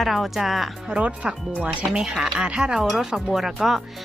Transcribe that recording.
เราจะรดฝักบัวใช่ไหมคะถ้าเรารดฝักบัวเราก็